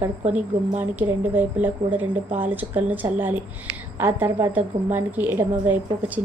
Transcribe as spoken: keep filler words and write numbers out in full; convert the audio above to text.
కడుక్కొని గుమ్మానికి రెండు వైపులా కూడా రెండు పాల చుక్కలను చల్లాలి. ఆ తర్వాత గుమ్మానికి ఎడమవైపు ఒక చిన్న.